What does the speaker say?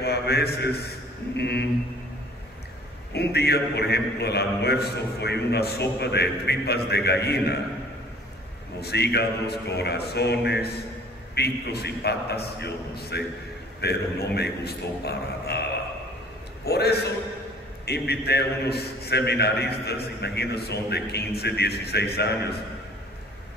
A veces, un día, por ejemplo, el almuerzo fue una sopa de tripas de gallina, los hígados, corazones, picos y patas, yo no sé, pero no me gustó para nada. Por eso invité a unos seminaristas, imagino son de 15, 16 años.